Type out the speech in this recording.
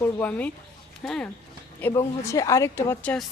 করব আমি। হ্যাঁ, এবং হচ্ছে আরেকটা বাচ্চা।